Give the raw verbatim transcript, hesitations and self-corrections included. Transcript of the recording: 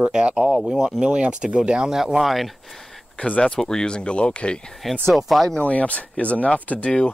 At all. We want milliamps to go down that line because that's what we're using to locate. And so five milliamps is enough to do.